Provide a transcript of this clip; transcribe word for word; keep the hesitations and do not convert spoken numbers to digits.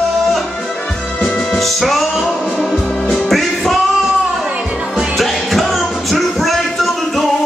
So before they come to break down the door.